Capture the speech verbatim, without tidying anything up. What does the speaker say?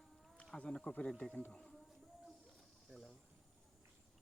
আজানে কপিরাইট দেয় কিন্তু।